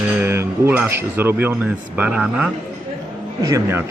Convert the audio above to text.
Gulasz zrobiony z barana i ziemniaczków.